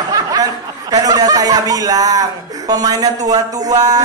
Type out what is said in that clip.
Kan udah saya bilang, pemainnya tua-tua.